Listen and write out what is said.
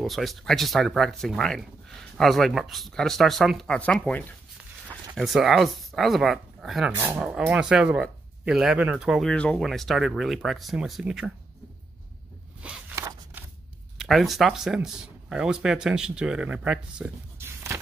So I just started practicing mine. I was like, got to start at some point. And so I was about, I don't know, I want to say I was about 11 or 12 years old when I started really practicing my signature. I didn't stop since. I always pay attention to it and I practice it.